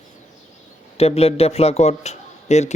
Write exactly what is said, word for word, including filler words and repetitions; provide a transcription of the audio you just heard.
Tablet ডেফলাকট এর।